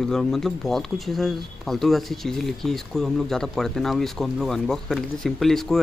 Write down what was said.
मतलब बहुत कुछ ऐसा फालतू ऐसी चीज़ें लिखी, इसको हम लोग ज़्यादा पढ़ते ना हुए इसको हम लोग अनबॉक्स कर लेते सिंपल। इसको।